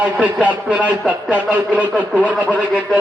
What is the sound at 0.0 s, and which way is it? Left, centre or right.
Speech, centre.